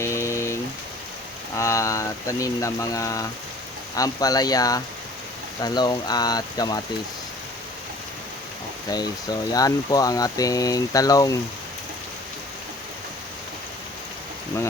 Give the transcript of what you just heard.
Tanim na mga ampalaya, talong at kamatis. Okay, so yan po ang ating talong. Mga